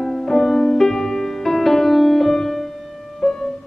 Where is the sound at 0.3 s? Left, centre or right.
Centre.